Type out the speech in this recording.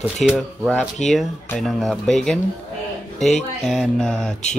Tortilla wrap here ហើយនឹង bacon, egg and cheese.